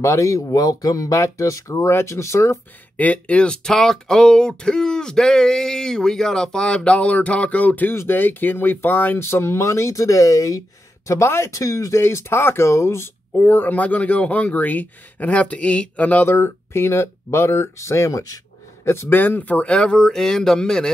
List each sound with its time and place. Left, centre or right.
0.0 s speech: left
1.1 s speech: left
3.0 s speech: left
9.2 s speech: left
11.1 s speech: left
12.0 s speech: left
13.3 s a man's voice: left
16.3 s speech: left
19.1 s speech: left; by 20.9 s centre